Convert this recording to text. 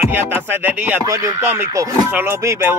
Marieta cedería, tú eres un cómico, solo vive.